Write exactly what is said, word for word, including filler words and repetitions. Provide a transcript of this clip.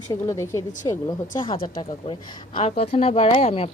সেগুলো দেখিয়ে দিচ্ছি। এগুলো হচ্ছে হাজার টাকা করে। আর কথা না বাড়ায় আমি।